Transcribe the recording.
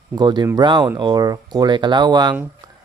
Golden brown or kulay kalawang.